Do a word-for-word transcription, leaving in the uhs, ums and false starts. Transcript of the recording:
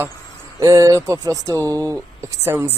E, po prostu chcę.